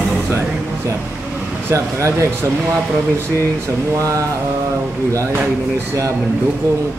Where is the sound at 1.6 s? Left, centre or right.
Right.